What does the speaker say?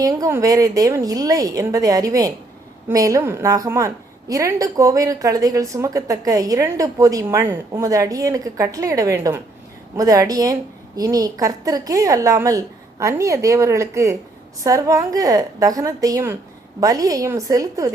எங்கும் வேறே தேவன் இல்லை என்பதை அறிவேன். மேலும் நாகமான், 2 கோவேறு கழுதைகள் சுமக்கத்தக்க 2 பொதி மண் உமது அடியேனுக்கு கட்டளையிட வேண்டும். உமது அடியேன் இனி கர்த்தருக்கே அல்லாமல் அந்நிய தேவர்களுக்கு சர்வாங்க தகனத்தையும் பலியையும் செலுத்துவது.